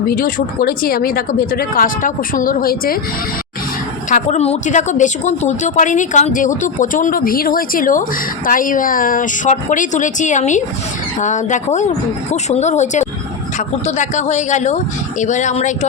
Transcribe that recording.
Video shoot করেছি আমি। দেখো ভেতরে কাজটাও খুব সুন্দর হয়েছে। ঠাকুরের মূর্তি দেখো বেশিক্ষণ তুলতেও পারিনি, কারণ যেহেতু প্রচণ্ড ভিড় হয়েছিল, তাই শর্ট করেই তুলেছি আমি। দেখো খুব সুন্দর হয়েছে। ঠাকুর তো দেখা হয়ে গেল, এবারে আমরা একটু।